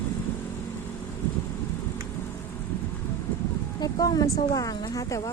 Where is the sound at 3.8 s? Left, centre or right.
Left.